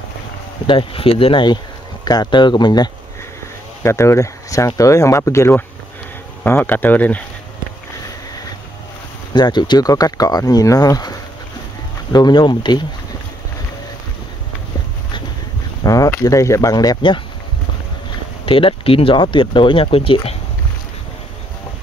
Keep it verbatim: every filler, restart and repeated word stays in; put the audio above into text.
Đây, phía dưới này cà tơ của mình đây. Cà tơ đây, sang tới hàng bắp bên kia luôn. Đó, cà tơ đây này. Gia chủ chưa có cắt cỏ, nhìn nó đôm nhôm một tí. Đó, dưới đây sẽ bằng đẹp nhá. Thế đất kín gió tuyệt đối nha quý anh chị.